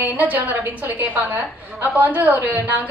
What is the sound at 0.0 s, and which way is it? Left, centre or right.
A woman's voice, right.